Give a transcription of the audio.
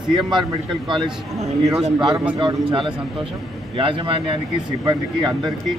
CMR medical college ఈరోజు ప్రారంభం కావడం చాలా సంతోషం. యాజమాన్యానికి, సిబ్బందికి అందరికీ.